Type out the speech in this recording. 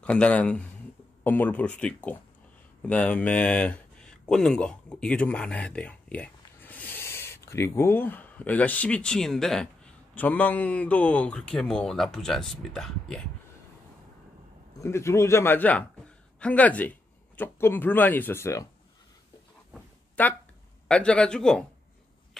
간단한 업무를 볼 수도 있고, 그 다음에 꽂는 거 이게 좀 많아야 돼요. 예. 그리고 여기가 12층인데 전망도 그렇게 뭐 나쁘지 않습니다. 예. 근데 들어오자마자 한 가지 조금 불만이 있었어요. 딱 앉아가지고